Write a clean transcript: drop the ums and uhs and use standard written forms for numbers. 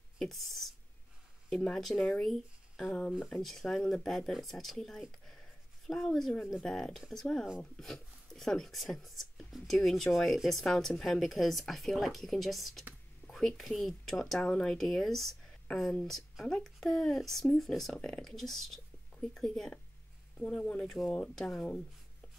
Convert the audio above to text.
It's imaginary, and she's lying on the bed, but it's actually like flowers are on the bed as well, if that makes sense. Do enjoy this fountain pen because I feel like you can just quickly jot down ideas, and I like the smoothness of it. I can just quickly get what I want to draw down.